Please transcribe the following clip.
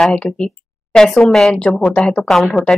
है, क्योंकि पैसों में जब होता है तो काउंट होता है।